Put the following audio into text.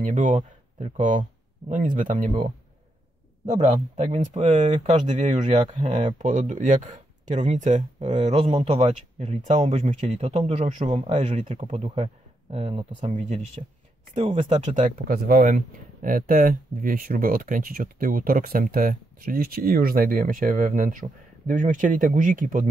Nie było, tylko no nic by tam nie było. Dobra, tak więc każdy wie już, jak kierownicę rozmontować. Jeżeli całą byśmy chcieli, to tą dużą śrubą, a jeżeli tylko poduchę, no to sami widzieliście. Z tyłu wystarczy, tak jak pokazywałem, te dwie śruby odkręcić od tyłu Torxem T30 i już znajdujemy się we wnętrzu. Gdybyśmy chcieli te guziki podmienić,